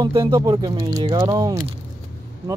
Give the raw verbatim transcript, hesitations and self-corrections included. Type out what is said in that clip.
Contento porque me llegaron unos